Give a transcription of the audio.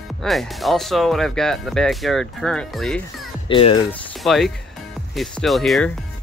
All right, also what I've got in the backyard currently is Spike. He's still here.